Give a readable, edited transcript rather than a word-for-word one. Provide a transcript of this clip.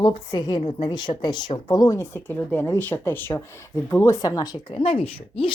Хлопці гинуть, навіщо те, що в полоні стільки людей, навіщо те, що відбулося в нашій країні? Навіщо? Їж.